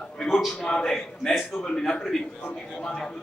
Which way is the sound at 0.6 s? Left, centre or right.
Centre.